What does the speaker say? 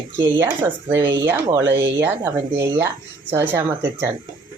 ചെയ്യുക, സബ്സ്ക്രൈബ് ചെയ്യുക, ഫോളോ ചെയ്യുക, കമൻറ്റ് ചെയ്യുക. ശോശാമ്മ കിച്ചൺ.